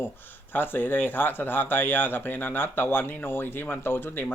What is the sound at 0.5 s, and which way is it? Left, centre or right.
Speech, left.